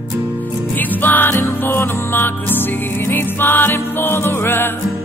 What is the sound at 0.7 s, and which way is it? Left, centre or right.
Music, left.